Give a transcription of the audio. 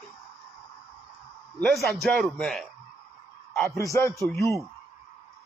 Ladies and gentlemen, I present to you.